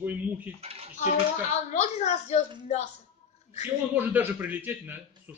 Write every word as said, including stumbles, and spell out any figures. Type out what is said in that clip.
Мухи, из червячка. А он, а он может из нас сделать мясо? И он может даже прилететь на